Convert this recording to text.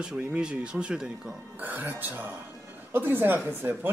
식으로 이미지 손실되니까. 그렇죠. 어떻게 생각했어요?